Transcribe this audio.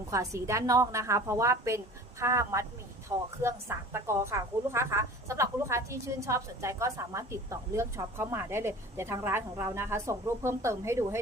ขวาสีด้านนอกนะคะ เพราะว่าเป็นผ้ามัดหมี่ทอเครื่องสามตะกอค่ะคุณลูกค้าคะสำหรับคุณลูกค้าที่ชื่นชอบสนใจก็สามารถติดต่อเลือกช็อปเข้ามาได้เลยเดี๋ยวทางร้านของเรานะคะ ส่งรูปเพิ่มเติมให้ดูให้